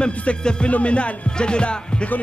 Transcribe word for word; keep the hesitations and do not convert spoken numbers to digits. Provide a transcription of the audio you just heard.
Même tu sais que c'est phénoménal. J'ai de la reconnaissance.